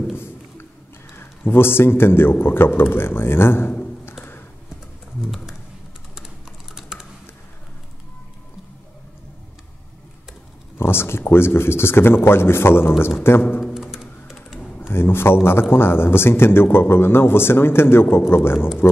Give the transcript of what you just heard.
Você entendeu qual que é o problema aí, né? Nossa, que coisa que eu fiz. Estou escrevendo código e falando ao mesmo tempo. Aí não falo nada com nada. Você entendeu qual é o problema? Não, você não entendeu qual é o problema.